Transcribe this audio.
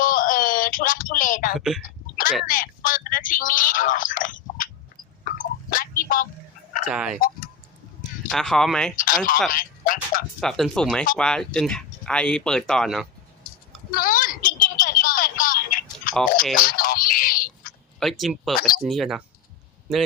เออทุรักทุเลจัง นั่นแหละเปิดนะสิ่งนี้ lucky block ใช่ อ่ะพร้อมไหมอ่ะแบบเป็นสุ่มไหมว่าเป็นไอเปิดก่อนเนาะ นู่น จริงๆเปิดก่อนเปิดก่อน โอเค เอ้ยจิมเปิดไปที่นี่ก่อนเนาะ